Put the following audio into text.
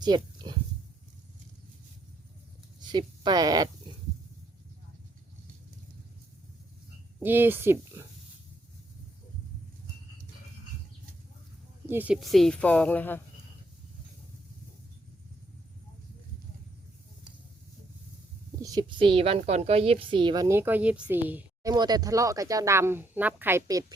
7 18 20 24 ฟองนะคะ 24 วันก่อนก็24วันนี้ก็24ไอ้มัวแต่ทะเลาะกับเจ้าดำนับไข่เป็ด